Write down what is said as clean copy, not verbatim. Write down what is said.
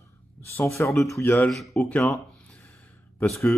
Sans faire de touillage, aucun. Parce que